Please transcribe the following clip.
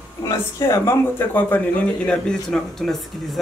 Unasikia mambo teko hapa ni nini, inabidi tunasikiliza.